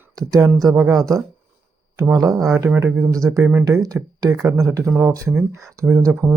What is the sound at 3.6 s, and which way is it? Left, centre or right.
Speech, right.